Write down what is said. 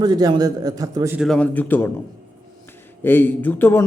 যেটি আমাদের থাকতে পারে সেটি হলো আমাদের যুক্তবর্ণ। এই যুক্তবর্ণ।